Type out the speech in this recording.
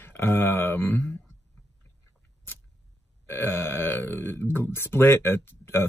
Split a